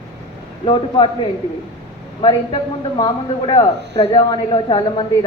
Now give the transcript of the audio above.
లోటుపాట్లు ఏంటివి? మరి ఇంతకుముందు మా ముందు కూడా ప్రజావాణిలో చాలామంది.